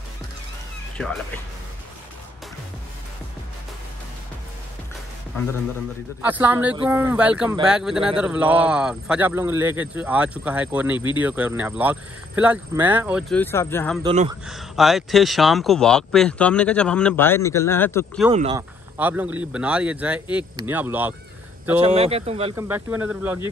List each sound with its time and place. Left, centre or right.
0.9 s speech: centre
6.2 s speech: centre
13.4 s speech: centre
14.0 s speech: right
14.4 s speech: centre
18.3 s speech: right
18.6 s speech: centre
21.8 s speech: right
22.6 s speech: centre